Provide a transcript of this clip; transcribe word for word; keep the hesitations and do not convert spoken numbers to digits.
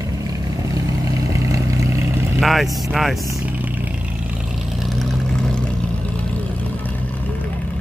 Nice, nice.